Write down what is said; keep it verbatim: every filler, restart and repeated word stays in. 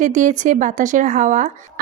দিয়েছে বাতাসের হাওয়া।